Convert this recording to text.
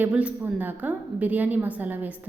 Table spoon దాకా బిర్యానీ మసాలా వేస్తున్నాను.